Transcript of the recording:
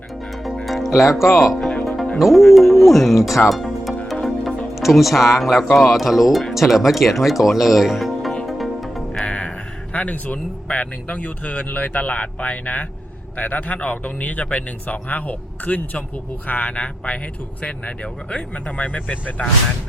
แล้วก็ นู่นครับ ทุ่งช้างแล้วก็ทะลุเฉลิมพระเกียรติห้วยโกเลย ถ้า 1081 ต้องยูเทิร์นเลยตลาดไปนะ แต่ถ้าท่านออกตรงนี้จะเป็น 1256 ขึ้นชมพูภูคานะ ไปให้ถูกเส้นนะ เดี๋ยวก็เอ้ย มันทำไมไม่เป็นไปตามนั้น